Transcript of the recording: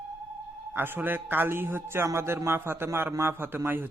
আসলে কালী হচ্ছে আমাদের মা ফাতেমা, আর মা ফাতেমাই।